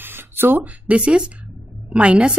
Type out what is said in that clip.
So this is minus.